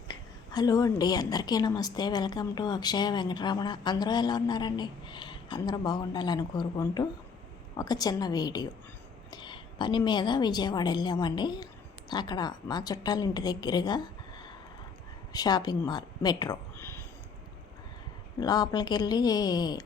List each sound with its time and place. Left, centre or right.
0.1 s a woman's voice: centre
18.3 s a woman's voice: centre